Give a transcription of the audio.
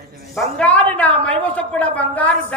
బంగారు నా మైమసప్పుడ బంగారు.